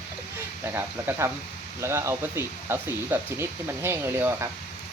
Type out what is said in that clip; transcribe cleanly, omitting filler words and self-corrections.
นะครับ แล้วก็ทำแล้วก็เอาสีแบบชนิดที่มันแห้งเร็วๆครับ